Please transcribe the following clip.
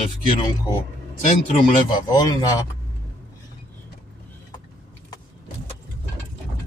W kierunku centrum, lewa wolna.